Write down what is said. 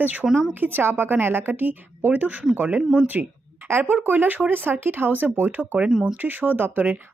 সোনামুখী চা বাগান এলাকাটি পরিদর্শন করলেন মন্ত্রী। এরপর কৈলাসহরের সার্কিট হাউসে বৈঠক করেন মন্ত্রী সহ দপ্তরের।